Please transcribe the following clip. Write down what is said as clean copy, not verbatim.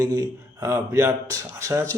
বিরাট আশা আছে।